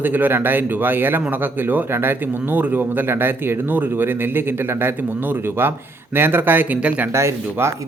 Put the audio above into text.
Kilo 2000 രൂപ. ഏലം ഉണക്ക കിലോ 2300 രൂപ മുതൽ 2700 രൂപ വരെ. നെല്ല് കിൻഡൽ 2300 രൂപ. നേന്ത്രക്കായ കിൻഡൽ 2000 രൂപ.